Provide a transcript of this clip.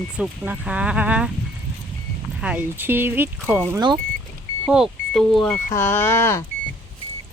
สุขนะคะ ไถ่ชีวิตของนก หกตัวค่ะ